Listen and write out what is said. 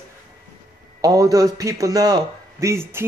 All those people know these